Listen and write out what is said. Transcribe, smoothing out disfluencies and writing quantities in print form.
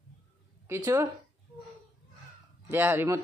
কিছু? দিয়া রিমোট।